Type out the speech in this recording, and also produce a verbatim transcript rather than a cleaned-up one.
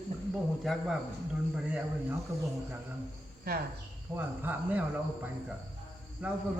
บ่ฮู้จักว่าโดนบ่ได้เอาไว้เฮาก็บ่ฮู้จักนำ ค่ะ เพราะว่าพระแมวเราเอาไปก็ เราไป